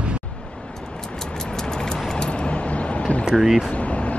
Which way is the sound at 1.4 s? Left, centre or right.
Centre.